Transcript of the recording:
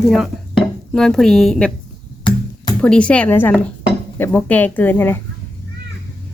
พี่น้อง นวลพอดีแบบ พอดีแซ่บนะซ้ำนี่แบบบ่แก่เกินหั้นนะ